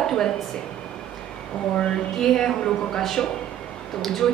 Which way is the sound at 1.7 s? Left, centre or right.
Centre.